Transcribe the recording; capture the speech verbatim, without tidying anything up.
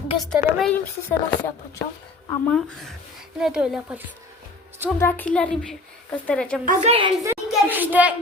Gösteremeyim size nasıl yapacağım ama ne de öyle yapacağım. Sonrakileri bir göstereceğim. Aga yani İşte.